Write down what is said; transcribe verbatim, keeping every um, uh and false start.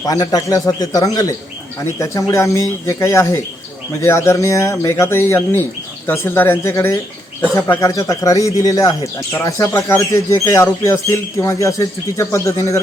पाण्यात टाकल्यास ते तरंगले आणि त्याच्यामुळे आम्ही जे काही आहे, म्हणजे आदरणीय मेघाताई यांनी तहसीलदार यांच्याकडे तशा प्रकारच्या तक्रारीही दिलेल्या आहेत. तर अशा प्रकारचे जे काही आरोपी असतील किंवा जे असे चुकीच्या पद्धतीने जर